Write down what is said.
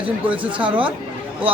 আয়োজন করেছে সারোয়ার। ও।